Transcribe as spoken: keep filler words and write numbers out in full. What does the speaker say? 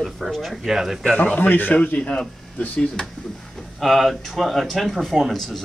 The first, yeah, they've got it all How, how many figured out. shows do you have this season? Uh, tw- uh, ten performances.